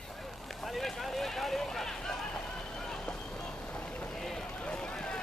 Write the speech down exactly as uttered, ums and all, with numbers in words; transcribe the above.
Dale, Beja, dale, Beja, dale, Beja.